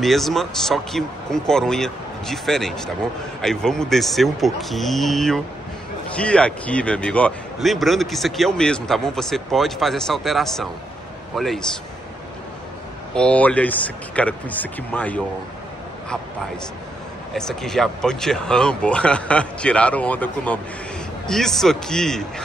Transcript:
Mesma, só que com coronha diferente, tá bom? Aí vamos descer um pouquinho. Que aqui, meu amigo, ó. Lembrando que isso aqui é o mesmo, tá bom? Você pode fazer essa alteração. Olha isso. Olha isso aqui, cara, com isso aqui maior. Rapaz, essa aqui já é a Punch Rumble. Tiraram onda com o nome. Isso aqui.